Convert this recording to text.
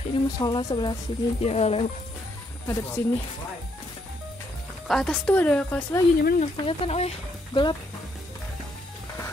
Ini musola sebelah sini, dia lewat hadap sini. Ke atas tuh ada kelas lagi, cuman nggak kelihatan, oh gelap.